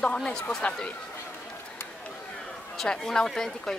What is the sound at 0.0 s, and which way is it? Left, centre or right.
Speech, centre.